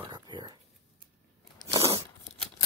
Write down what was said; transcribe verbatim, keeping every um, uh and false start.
Up here.